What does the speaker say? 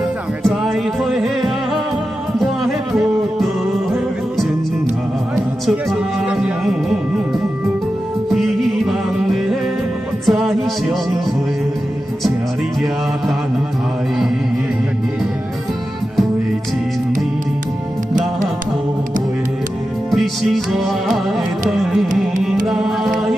再会啊，我的宝岛，情啊出梦，希望会再相会，请你也等待。过一年6个月，你是我的转来。